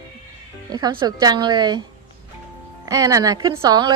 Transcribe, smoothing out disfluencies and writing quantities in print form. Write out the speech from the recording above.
มีความสุขจังเลย เออนั่นน่ะขึ้นสองเลย